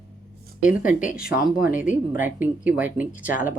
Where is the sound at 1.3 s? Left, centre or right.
Centre.